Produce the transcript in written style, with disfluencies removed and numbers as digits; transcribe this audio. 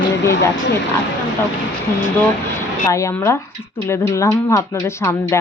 দিয়ে যাচ্ছি। আশ্রমটাও খুব সুন্দর, তাই আমরা তুলে ধরলাম আপনাদের সামনে।